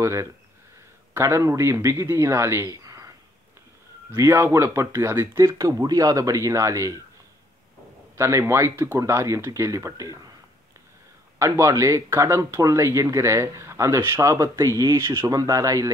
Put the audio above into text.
கடனுடைய மிகுதியினாலே வியாகுலப்பட்டு அதை தீர்க்க முடியாதபடியினாலே தன்னை மாய்த்து கொண்டார் என்று கேள்விப்பட்டேன். அன்பார்லே, கடன் தொல்லை என்கிற அந்த சாபத்தை இயேசு சுமந்தாரா இல்லை?